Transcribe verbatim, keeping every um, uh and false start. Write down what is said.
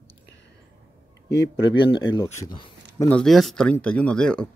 Y previene el óxido. Buenos días, treinta y uno de octubre.